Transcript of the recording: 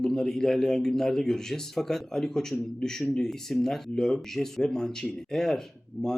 Bunları ilerleyen günlerde göreceğiz. Fakat Ali Koç'un düşündüğü isimler Löw, Jesus ve Mancini. Eğer